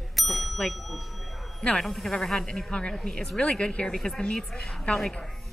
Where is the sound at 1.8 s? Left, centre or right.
Centre.